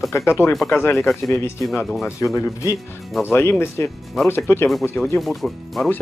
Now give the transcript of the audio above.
Которые показали, как себя вести надо. У нас все на любви, на взаимности. Маруся, кто тебя выпустил? Иди в будку. Маруся.